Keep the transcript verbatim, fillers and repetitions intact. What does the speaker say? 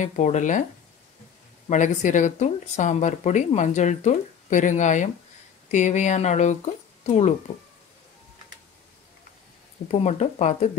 போடலை. மிளகு சீரகத்தூள், சாம்பார் பொடி, மஞ்சள் தூள், பெருங்காயம், தேவையான அளவுக்கு தூள் உப்பு. உப்பு மட்டும் பார்த்து.